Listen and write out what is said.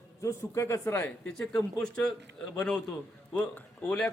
जो सुका कचरा आहे त्याचे कंपोस्ट बनवतो व ओल्या.